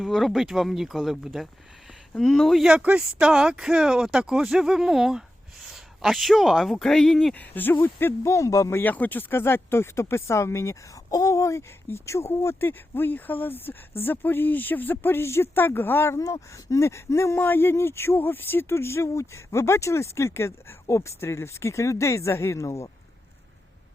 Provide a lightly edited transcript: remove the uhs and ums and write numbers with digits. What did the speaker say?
Робить вам ніколи буде. Ну, якось так, отако живемо. А що? А в Україні живуть під бомбами. Я хочу сказати, той, хто писав мені: "Ой, і чого ти виїхала з Запоріжжя? В Запоріжжі так гарно, немає нічого, всі тут живуть". Ви бачили, скільки обстрілів, скільки людей загинуло?